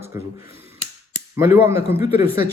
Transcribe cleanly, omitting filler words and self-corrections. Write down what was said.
Скажу. Малював на комп'ютері все.